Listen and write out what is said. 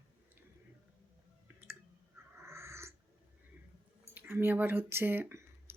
আমি আবার হচ্ছে।